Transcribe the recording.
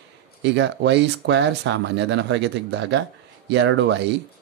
ಈಗ Y square ಸಾಮಾನ್ಯ, ಅದನ್ನು ಹೊರಗೆ ತೆಗೆದಾಗ 2 ವೈ.